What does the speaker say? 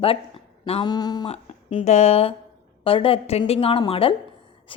But நம்ம இந்த வருட ட்ரெண்டிங்கான மாடல்.